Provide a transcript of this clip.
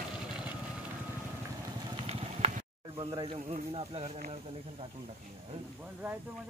बंद राहायचं म्हणून मी ना आपल्या घरच्या नळ कनेक्शन काटून टाकले. बंद राहायचं म्हणजे.